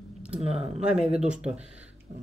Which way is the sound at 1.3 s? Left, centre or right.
Centre.